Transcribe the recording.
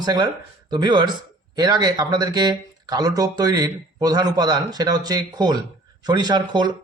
স্যাংলার। তো ভিউয়ার্স, এর আগে আপনাদেরকে কালো টোপ তৈরির প্রধান উপাদান সেটা হচ্ছে খোল, সরিষার খোল।